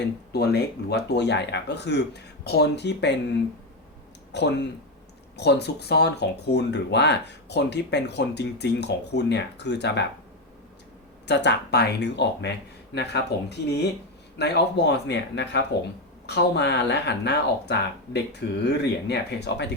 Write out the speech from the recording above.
เป็นตัวเล็กหรือว่าตัวใหญ่อะก็คือคนที่เป็น คนซุกซ่อนของคุณหรือว่าคนที่เป็นคนจริง ๆ ของคุณเนี่ยคือจะแบบ จะจากไปนึกออกไหมนะครับผมทีนี้ Knight of Wands เนี่ยนะครับผมเข้ามาและหันหน้าออกจากเด็กถือเหรียญเนี่ย Page of Pentacles.